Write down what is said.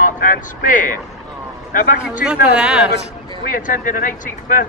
And spear. Now back in 2011, we attended an 18th birthday.